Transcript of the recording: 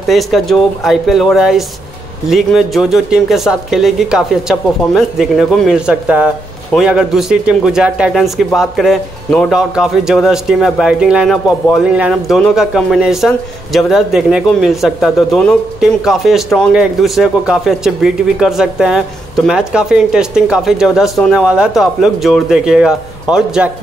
23 का जो आईपीएल हो रहा है, इस लीग में जो जो टीम के साथ खेलेगी काफ़ी अच्छा परफॉर्मेंस देखने को मिल सकता है। वहीं अगर दूसरी टीम गुजरात टाइटंस की बात करें, नो डाउट काफ़ी ज़बरदस्त टीम है। बैटिंग लाइनअप और बॉलिंग लाइनअप दोनों का कॉम्बिनेशन ज़बरदस्त देखने को मिल सकता है। तो दोनों टीम काफ़ी स्ट्रॉन्ग है, एक दूसरे को काफ़ी अच्छे बीट भी कर सकते हैं। तो मैच काफ़ी इंटरेस्टिंग, काफ़ी ज़बरदस्त होने वाला है, तो आप लोग जोर देखिएगा। और